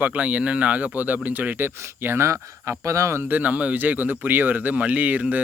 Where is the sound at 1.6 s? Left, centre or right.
Right.